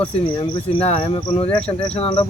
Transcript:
করছি নি? আমি কইছি না, আমি কোনো রিয়াকশন টিয়াকশন আমরা।